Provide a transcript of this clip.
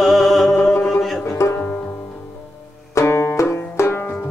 أبيض.